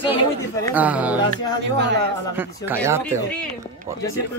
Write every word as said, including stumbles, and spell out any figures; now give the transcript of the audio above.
Muy diferente, pero gracias a Dios, a la, a la bendición. Cállate. Yo siempre.